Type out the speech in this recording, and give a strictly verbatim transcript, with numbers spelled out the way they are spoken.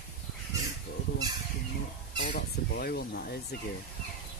Waiting for the other one to come up. Oh, that's a boy one, that is again.